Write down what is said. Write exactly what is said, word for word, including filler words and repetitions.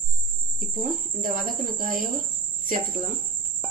இப்போ இந்த வதக்கின காயை சேர்த்துக்கலாம்.